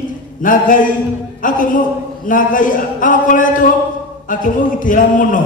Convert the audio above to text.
Na Ngai akoretwo akĩmũgitĩra mũno.